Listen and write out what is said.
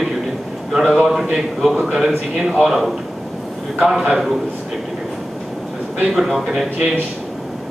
Union, you're not allowed to take local currency in or out. You can't have rubles technically. So I said, very good, now can I change?